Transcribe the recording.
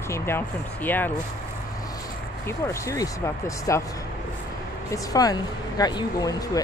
Came down from Seattle. People are serious about this stuff. It's fun. I got you going to it.